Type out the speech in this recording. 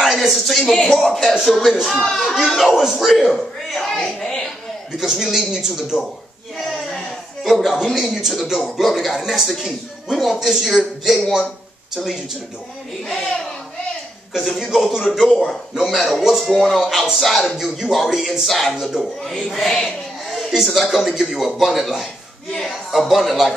Finances to even broadcast your ministry. You know it's real. Amen. Because we're leading you to the door. Glory to God. We leading you to the door. Glory to God. And that's the key. We want this year, day one, to lead you to the door. Amen. Because if you go through the door, no matter what's going on outside of you, you already inside of the door. Amen. He says, I come to give you abundant life. Yes. Abundant life.